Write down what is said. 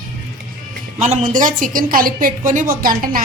మనం ముందుగా చికెన్ కలిపి పెట్టుకొని ఒక గంట.